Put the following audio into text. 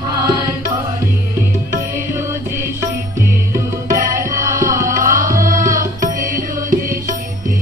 ঘরে এলো যে শীতের বেলা, এলো যে শীতের।